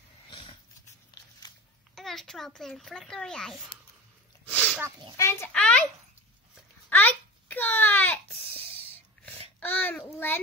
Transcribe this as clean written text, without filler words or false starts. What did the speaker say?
I got strawberry and flickery ice. Strawberry. And I got lemon.